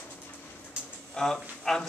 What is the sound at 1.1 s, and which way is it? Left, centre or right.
Speech, centre.